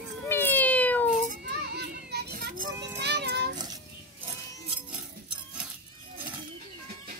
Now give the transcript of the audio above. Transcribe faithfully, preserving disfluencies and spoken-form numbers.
Meow.